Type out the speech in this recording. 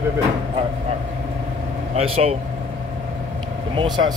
All right. So the Most High.